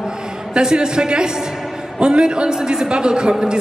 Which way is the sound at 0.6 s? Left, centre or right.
Right.